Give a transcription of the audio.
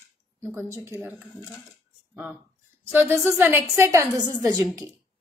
இன்னும் கொஞ்சம் கீழே இருக்குங்க. So this is the neck set and this is the jhumki.